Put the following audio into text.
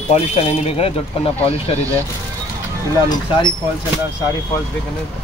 Polyester ಏನು ಬೇಕಂದ್ರೆ ದೊಡ್ಡ ಪನ್ನ ಪಾಲಿಸ್ಟರ್ ಇದೆ. ಇಲ್ಲ ನಿಮ್ಮ ಸಾರಿ ಫಾಲ್ಸ್ ಎಲ್ಲ, ಸಾರಿ ಫಾಲ್ಸ್ ಬೇಕಂದ್ರೆ.